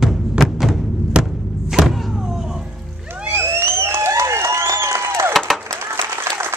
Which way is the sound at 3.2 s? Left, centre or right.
Right.